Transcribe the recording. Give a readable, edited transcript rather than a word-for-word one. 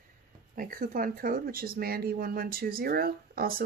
My coupon code, which is Mandy1120, also